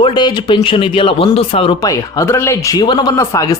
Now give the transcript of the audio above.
Old age pension ಇದೆಯಲ್ಲ 1,000 ರೂಪಾಯಿ, ಅದರಲ್ಲೇ ಜೀವನವನ್ನ ಸಾಗಿಸ್ತಾ.